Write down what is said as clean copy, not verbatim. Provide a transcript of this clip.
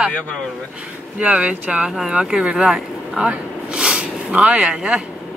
Día para volver. Ya ves, chaval, además que es verdad, ¿eh? Ay, ay, ay, ay.